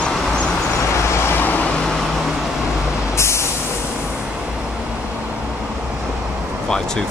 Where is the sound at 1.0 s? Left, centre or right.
Left.